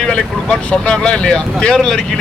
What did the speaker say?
வேலை கொடுப்பான்னு சொன்னாங்களா இல்லையா? தேர்தல் அறிக்கையில்.